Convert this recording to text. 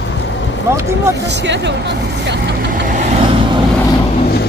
Lawv twb muaj.